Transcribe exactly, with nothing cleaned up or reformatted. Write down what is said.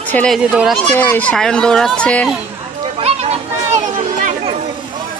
ছেলে এই যে দৌড়াচ্ছে, এই সায়ন দৌড়াচ্ছে।